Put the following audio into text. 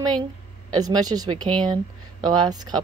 As much as we can the last couple.